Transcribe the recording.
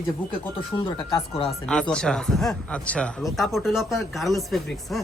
এই যে বুকে কত সুন্দর একটা কাজ করা আছে, লেস ওয়ার্ক করা আছে, হ্যাঁ। আচ্ছা। এবং কাপড়টা হলো আপনার গার্মেন্টস ফেব্রিক্স, হ্যাঁ।